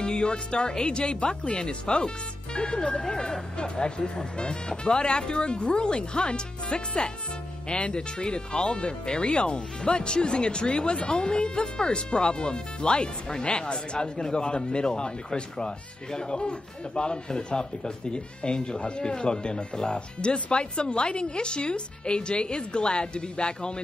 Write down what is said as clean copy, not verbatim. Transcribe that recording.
New York star AJ Buckley and his folks. This one over there. Look. Actually, this one's nice. But after a grueling hunt, success. And a tree to call their very own. But choosing a tree was only the first problem. Lights are next. I was going to go for the middle and crisscross. You got to go from the bottom to the top because the angel has to be plugged in at the last. Despite some lighting issues, AJ is glad to be back home in